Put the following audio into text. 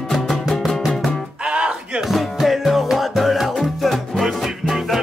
Arg! J'étais le roi de la route. Voici venu.